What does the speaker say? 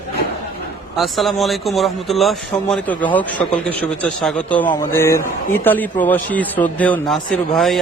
আসসালামু আলাইকুম রহমতুল্লাহ। সম্মানিত গ্রাহক সকলকে শুভেচ্ছা স্বাগতম। আমাদের ইতালি প্রবাসী শ্রদ্ধেয় নাসির ভাই।